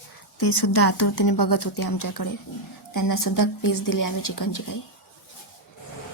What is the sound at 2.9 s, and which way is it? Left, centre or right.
A woman's voice, left.